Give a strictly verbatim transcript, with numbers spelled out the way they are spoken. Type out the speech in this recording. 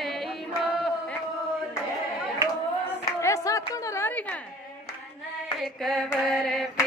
ए सातन रह रही है। एक बार।